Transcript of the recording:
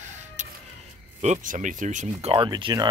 Oops, somebody threw some garbage in our